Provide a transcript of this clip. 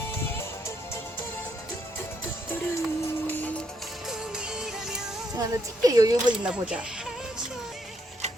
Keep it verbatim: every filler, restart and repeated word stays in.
자, 나 집게 여유분 있나 보자.